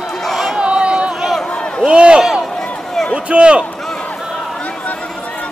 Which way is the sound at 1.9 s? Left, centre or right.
Right.